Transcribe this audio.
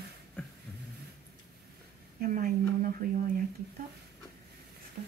山芋の扶養焼きと。